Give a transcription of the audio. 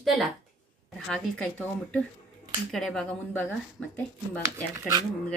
ಆಗುತ್ತೆ. ಹಾಗಲಕಾಯಿ ತೊಗೊಂಬಿಟ್ಟು ಈ ಕಡೆ ಭಾಗ ಮುಂಭಾಗ ಮತ್ತು ಹಿಂಭಾಗ ಎರಡು ಕಡೆಯೂ ಮುಂದ್ಗಡೆ.